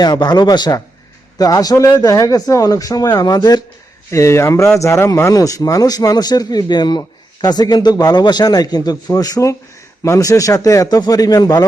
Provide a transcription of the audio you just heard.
ভালোবাসা। তো আসলে দেখা গেছে অনেক সময় আমাদের এই আমরা যারা মানুষ মানুষ মানুষের কাছে কিন্তু ভালোবাসা নাই, কিন্তু পশু মানুষের সাথে এত পরিমাণ ভালো।